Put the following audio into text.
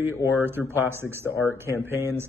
Or through Plastics to Art campaigns.